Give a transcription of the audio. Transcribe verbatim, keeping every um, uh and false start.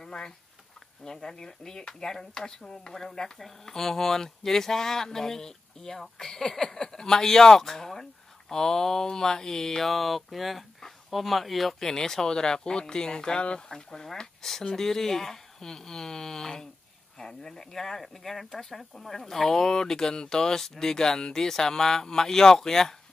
Mah nyata di di garentos ku barudak teh. Muhun. Jadi saha namanya? Jadi Iyok. Mak Iyok. Mohon. Oh, Mak Iyok ya. Oh, Mak Iyok ini saudaraku tinggal Angkur mah sendiri. Mm-mm. Digarentos ku barudak. Oh, digentos, diganti sama Mak Iyok ya.